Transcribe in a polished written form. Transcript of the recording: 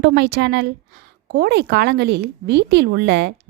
To my channel. கோடை காலங்களில் வீட்டில் உள்ள